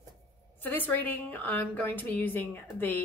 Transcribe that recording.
For this reading, I'm going to be using the